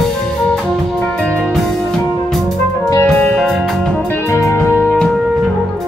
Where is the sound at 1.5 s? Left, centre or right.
Centre.